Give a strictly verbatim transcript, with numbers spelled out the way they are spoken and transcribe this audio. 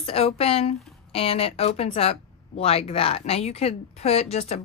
It's open and it opens up like that. Now you could put just a